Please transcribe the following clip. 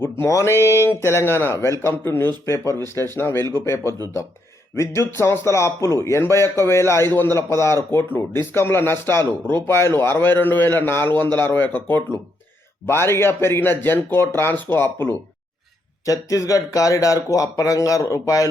Good morning Telangana, welcome to news paper విశ్లేషణ. వెలుగు paper చూద్దాం. విద్యుత్ సంస్థల అప్పులు 81,516 కోట్లు. డిస్కంల నష్టాలు రూపాయలు 62,461 కోట్లు. భారీగా పెరిగిన జెన్కో, ట్రాన్స్కో అప్పులు. ఛత్తీస్గఢ్ కారిడార్కు అప్పనంగా రూపాయలు.